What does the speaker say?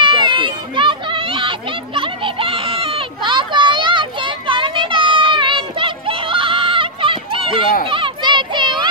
It's gonna be big! It's gonna be big! 61, 61, Good eye. 61.